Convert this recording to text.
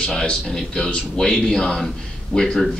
And it goes way beyond Wickard.